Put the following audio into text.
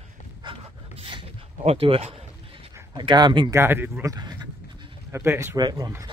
Or do a Garmin guided run, a base rate run.